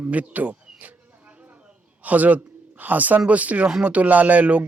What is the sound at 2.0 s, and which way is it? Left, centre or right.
A man's voice, right.